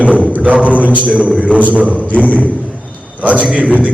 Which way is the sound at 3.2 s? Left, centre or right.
Right.